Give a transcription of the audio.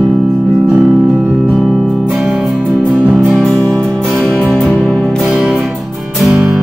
(no speech)